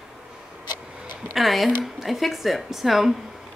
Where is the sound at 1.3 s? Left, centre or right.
Centre.